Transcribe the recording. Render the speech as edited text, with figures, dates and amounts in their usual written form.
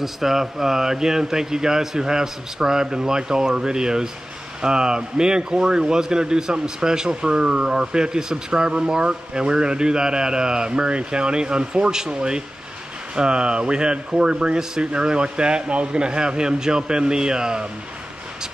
And stuff. Again, thank you guys who have subscribed and liked all our videos. Me and Corey was going to do something special for our 50 subscriber mark, and we were going to do that at Marion County. Unfortunately, we had Corey bring his suit and everything like that, and I was going to have him jump in the